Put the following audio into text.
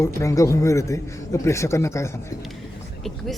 रंगभूमीवर येते, तर प्रेक्षकांना काय सांगशील? 21.